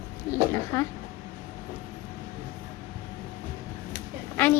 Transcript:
นี่นะคะ อันนี้